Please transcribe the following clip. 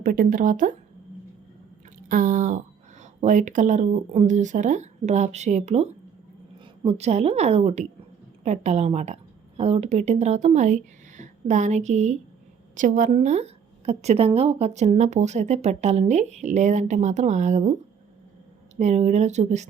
పెట్టిన తర్వాత white colour ఉంది చూసారా, డ్రాప్ షేప్లో ముత్యాలు, అదొకటి పెట్టాలన్నమాట. అదొకటి పెట్టిన తర్వాత మరి దానికి చివరన ఖచ్చితంగా ఒక చిన్న పూస అయితే పెట్టాలండి, లేదంటే మాత్రం ఆగదు. నేను వీడియోలో చూపిస్తున్నాను.